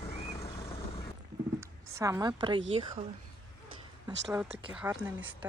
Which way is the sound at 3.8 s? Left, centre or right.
Centre.